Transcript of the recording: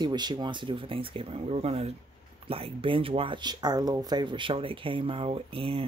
See what she wants to do for Thanksgiving. We were going to like binge watch our little favorite show that came out and